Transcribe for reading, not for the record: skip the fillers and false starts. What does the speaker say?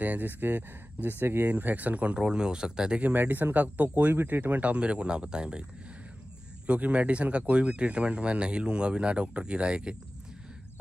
हैं जिससे कि ये इन्फेक्शन कंट्रोल में हो सकता है। देखिए मेडिसिन का तो कोई भी ट्रीटमेंट आप मेरे को ना बताएं भाई, क्योंकि मेडिसिन का कोई भी ट्रीटमेंट मैं नहीं लूँगा बिना डॉक्टर की राय के।